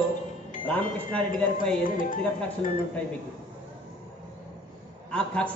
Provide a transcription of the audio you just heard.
రామకృష్ణారెడ్డి గారిపై ఏదో వ్యక్తిగత కక్షలు ఉండి ఉంటాయి మీకు. ఆ కక్ష.